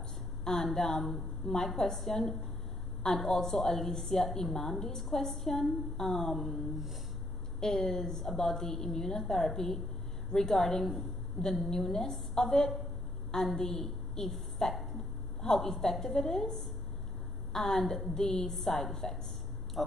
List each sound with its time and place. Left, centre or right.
0.7 s a woman's voice: centre
7.6 s a woman's voice: centre